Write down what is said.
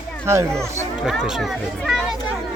Hayırlı olsun. Çok teşekkür ederim.